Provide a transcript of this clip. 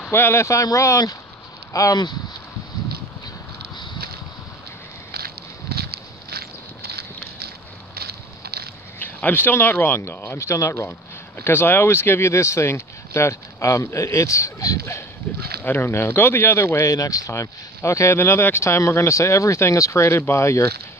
Well, if I'm wrong, I'm still not wrong, though. I'm still not wrong. Because I always give you this thing that it's, I don't know, go the other way next time. Okay, then the next time we're going to say everything is created by your